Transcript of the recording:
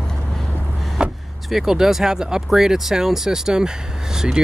This vehicle does have the upgraded sound system, so you do